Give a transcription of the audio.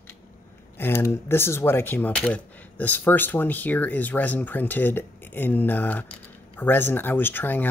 And this is what I came up with. This first one here is resin printed in a resin I was trying